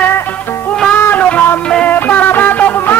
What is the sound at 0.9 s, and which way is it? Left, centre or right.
Child singing, left.